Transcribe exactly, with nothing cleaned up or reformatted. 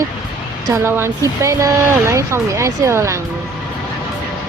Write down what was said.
Cho là hoàn thi bé nữa lấy không thì ai sẽ lằng.